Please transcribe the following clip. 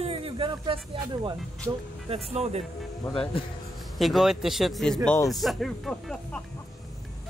You're gonna press the other one. Don't, that's loaded. My bad. He going to shoot his balls.